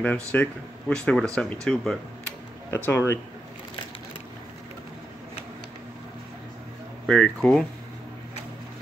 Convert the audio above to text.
Bam stick. Wish they would have sent me two, but that's alright. Very cool.